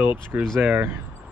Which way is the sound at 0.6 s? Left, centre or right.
Right.